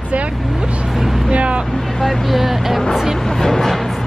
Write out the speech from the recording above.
Sehr gut. Ja. Weil wir 10 Parfüms an uns